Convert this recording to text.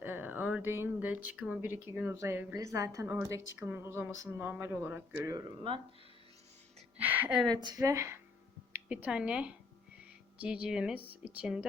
Ördeğin de çıkımı 1-2 gün uzayabilir. Zaten ördek çıkımının uzamasını normal olarak görüyorum ben. Evet ve bir tane civcivimiz içinde.